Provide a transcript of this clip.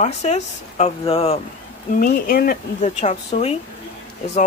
Process of the meat in the chop suey is